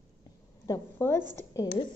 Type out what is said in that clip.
The first is